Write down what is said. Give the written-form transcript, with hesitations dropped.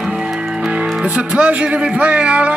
It's a pleasure to be playing our